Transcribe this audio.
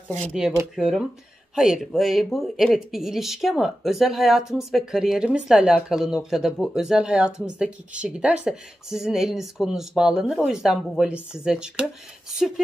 Mı diye bakıyorum. Hayır, bu evet bir ilişki ama özel hayatımız ve kariyerimizle alakalı noktada bu özel hayatımızdaki kişi giderse sizin eliniz kolunuz bağlanır. O yüzden bu valiz size çıkıyor. Sürpriz.